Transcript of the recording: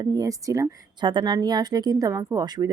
নিয়ে এসেছিলাম। ছাতা না নিয়ে আসলে কিন্তু আমার খুব অসুবিধা।